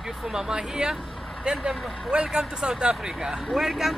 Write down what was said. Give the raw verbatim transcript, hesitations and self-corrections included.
Beautiful mama here. Tell them welcome to South Africa. Welcome.